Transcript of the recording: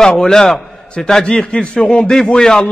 Au leur, c'est-à-dire qu'ils seront dévoués à.